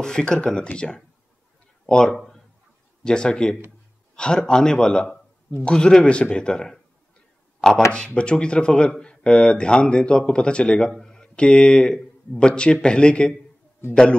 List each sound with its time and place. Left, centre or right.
0.0 s a man's voice: centre
2.1 s a sound: centre
3.0 s a man's voice: centre
7.9 s speech: left